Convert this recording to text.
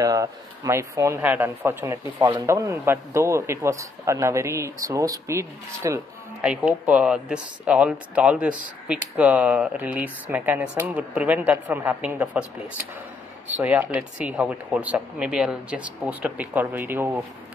my phone had unfortunately fallen down, but though it was on a very slow speed, still I hope this quick release mechanism would prevent that from happening in the first place. So yeah, let's see how it holds up. Maybe I'll just post a pic or video.